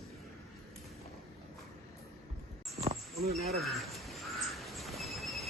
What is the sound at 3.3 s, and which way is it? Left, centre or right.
Speech, right.